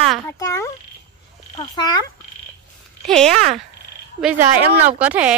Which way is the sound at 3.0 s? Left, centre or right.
Centre.